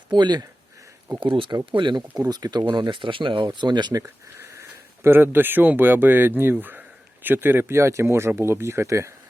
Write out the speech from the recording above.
В полі, кукурузка в полі, ну, кукурузки то воно не страшне, а от соняшник перед дощом би, аби днів 4-5 і можна було б їхати.